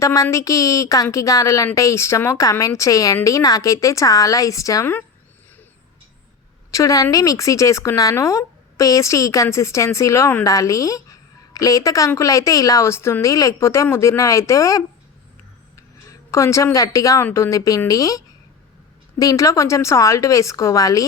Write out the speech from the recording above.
ఎంతమందికి కంకి గారెలు అంటే ఇష్టమో కమెంట్ చేయండి. నాకైతే చాలా ఇష్టం. చూడండి, మిక్సీ చేసుకున్నాను. పేస్ట్ ఈ కన్సిస్టెన్సీలో ఉండాలి. లేత కంకులు అయితే ఇలా వస్తుంది, లేకపోతే ముదిరినవి అయితే కొంచెం గట్టిగా ఉంటుంది పిండి. దీంట్లో కొంచెం సాల్ట్ వేసుకోవాలి.